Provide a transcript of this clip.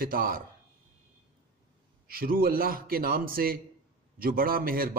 फितार। शुरू अल्लाह के नाम से जो बड़ा मेहरबान।